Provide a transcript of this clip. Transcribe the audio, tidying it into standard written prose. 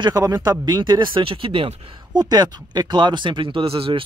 De acabamento tá bem interessante aqui dentro. O teto, é claro, sempre em todas as versões.